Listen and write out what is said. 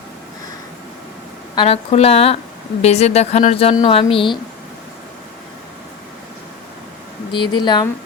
আর এক খোলা বেজে দেখানোর জন্য আমি দিয়ে দিলাম।